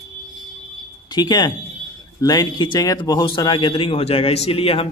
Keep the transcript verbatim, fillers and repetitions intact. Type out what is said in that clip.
ठीक है, लाइन खींचेंगे तो बहुत सारा गैदरिंग हो जाएगा, इसीलिए हम।